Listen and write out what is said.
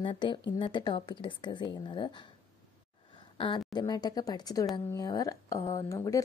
ഇന്നത്തെ topic discuss ചെയ്യുന്നത്. ആദ്യമായിട്ടൊക്കെ പഠിച്ചു തുടങ്ങിയവർ ഒന്നും കൂടി.